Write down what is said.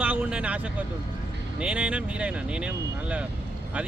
బాగుండని ఆశ కొద్ది నేనైనా మీరైనా, నేనేం మళ్ళీ అది.